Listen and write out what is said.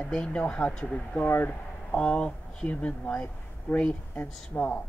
And they know how to regard all human life, great and small.